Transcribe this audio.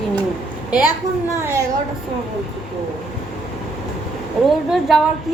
এখন না, 11টার সময় বলছি তো। রোজ রোজ যাওয়ার কি?